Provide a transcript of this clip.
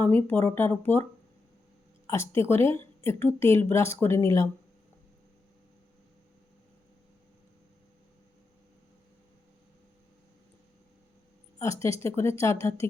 আমি পরোটার উপর আস্তে করে একটু তেল ব্রাশ করে নিলাম। আস্তে আস্তে করে চারধার থেকে।